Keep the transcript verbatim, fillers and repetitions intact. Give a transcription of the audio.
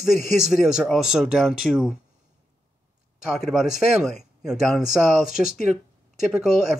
His videos are also down to talking about his family, you know, down in the South, just, you know, typical.